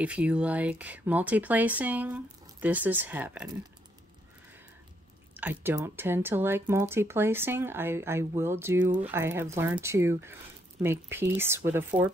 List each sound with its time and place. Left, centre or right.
0.0 s speech: centre
5.3 s speech: centre